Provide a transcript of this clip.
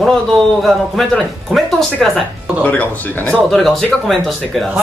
この動画のコメント欄にコメントをしてください。どれが欲しいかね。そう、どれが欲しいかコメントしてください。